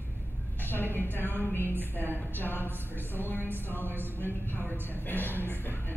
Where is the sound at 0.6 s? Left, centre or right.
Left.